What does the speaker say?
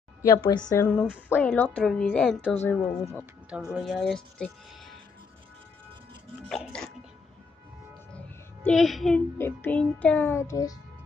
Ya pues se nos fue el otro video, entonces vamos a pintarlo ya este. Dejen de pintar.